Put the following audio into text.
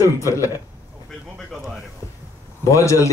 Simple है। फिल्मों में कब आ रहे हो? बहुत जल्दी।